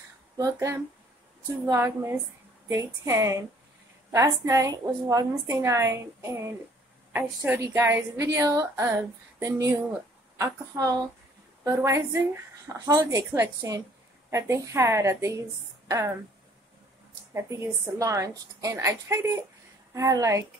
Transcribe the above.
Welcome to Vlogmas Day 10. Last night was Vlogmas Day 9, and I showed you guys a video of the new alcohol Budweiser holiday collection that they had that they just launched, and I tried it. I had like